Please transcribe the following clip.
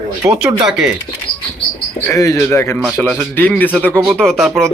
প্রচুর ডাকে। এই যে দেখেন মাশাআল্লাহ, ডিম দিছে তো কবুতর, তারপর।